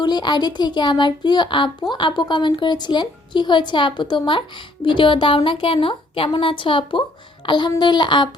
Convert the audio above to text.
তুলি আইডি থেকে আমার প্রিয় আপু আপু কমেন্ট করেছিলেন, কি হয়েছে আপু, তোমার ভিডিও দাও না কেন, কেমন আছো আপু? আলহামদুলিল্লাহ আপু।